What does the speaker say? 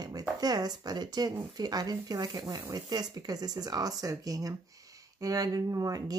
With this, but it didn't feel, I didn't feel like it went with this because this is also gingham, and I didn't want